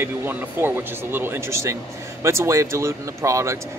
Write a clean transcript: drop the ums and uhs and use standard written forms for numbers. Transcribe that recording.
Maybe 1 to 4, which is a little interesting. But it's a way of diluting the product.